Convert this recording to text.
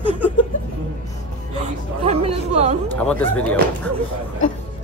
10 minutes long. I want this video.